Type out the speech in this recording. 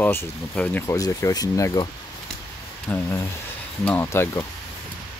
No pewnie chodzi o jakiegoś innego, no tego.